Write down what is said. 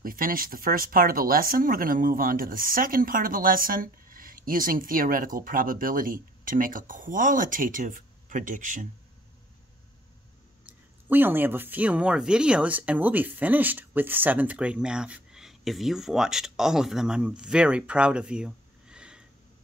We finished the first part of the lesson. We're going to move on to the second part of the lesson, using theoretical probability to make a qualitative prediction. We only have a few more videos and we'll be finished with seventh grade math. If you've watched all of them, I'm very proud of you.